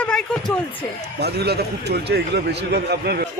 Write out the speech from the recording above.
ভাই খুব চলছে। মাধবীলতা খুব চলছে, এগুলো বেশিরভাগ আপনার।